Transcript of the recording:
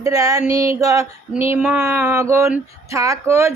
নিমগন থাকো।